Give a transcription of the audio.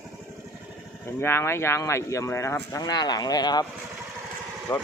เห็นยางไหมยางใหม่เอี่ยมเลยนะครับ ทั้งหน้าหลังเลยนะครับ รถ